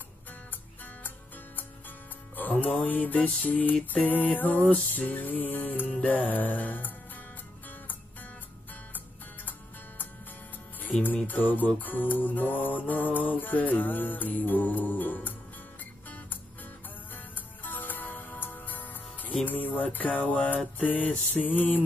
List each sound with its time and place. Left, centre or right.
2.3 s music: left
10.8 s music: left
17.6 s music: left